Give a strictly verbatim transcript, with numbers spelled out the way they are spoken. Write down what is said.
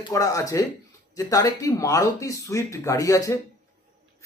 করা আছে যে তার একটি মারুতি সুইফট গাড়ি আছে।